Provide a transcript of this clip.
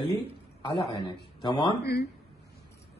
خليه على عينك، تمام؟